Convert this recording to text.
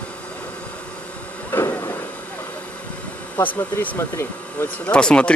Посмотри, смотри. Вот сюда. Посмотри.